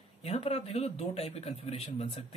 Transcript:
यहाँ पर आप देखो तो दो टाइप के कॉन्फ़िगरेशन बन सकते।